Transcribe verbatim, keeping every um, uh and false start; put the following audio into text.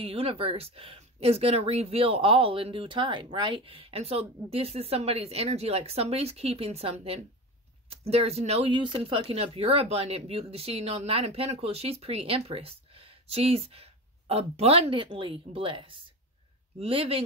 Universe is going to reveal all in due time, right? And so this is somebody's energy, like somebody's keeping something. There's no use in fucking up your abundant beauty. She, you know, Nine of Pentacles, she's pre-Empress. She's abundantly blessed, living.